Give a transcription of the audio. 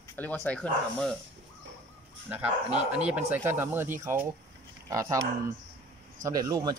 เขาเรียกว่า cycle timer นะครับ อันนี้เป็น cycle timer ที่เขา ทำ สำเร็จรูปมา